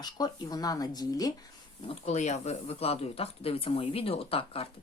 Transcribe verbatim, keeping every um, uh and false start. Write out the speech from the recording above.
І вона на ділі. От коли я викладую, так, хто дивиться мої відео, отак карти.